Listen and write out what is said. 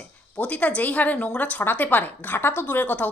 পতিতা যেই হারে নোংরা ছড়াতে পারে, ঘাটা তো দূরের কথা।